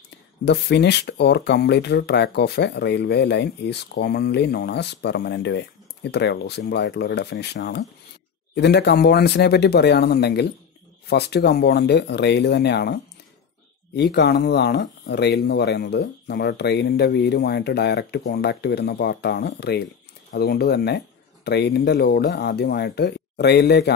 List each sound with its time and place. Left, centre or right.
0.5 s speech: left